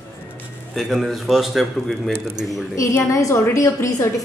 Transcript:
Taken its first step to make the green building. Ariana is already a pre-certified.